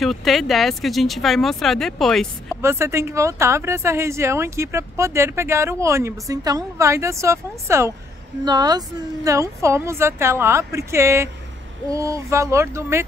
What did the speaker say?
O T10, que a gente vai mostrar depois. Você tem que voltar para essa região aqui para poder pegar o ônibus, então vai da sua função. Nós não fomos até lá porque o valor do metrô